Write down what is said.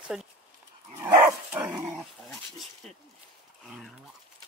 So.